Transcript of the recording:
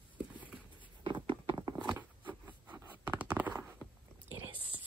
It is.